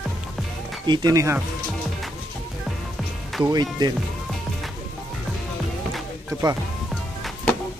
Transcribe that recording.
8.5. 2.8 din. Ito pa.